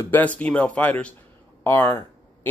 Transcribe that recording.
The best female fighters are